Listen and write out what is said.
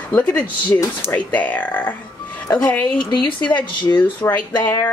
Look at the juice right there. Okay, do you see that juice right there?